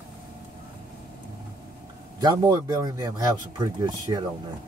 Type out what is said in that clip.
John Boy and Billy and them have some pretty good shit on there.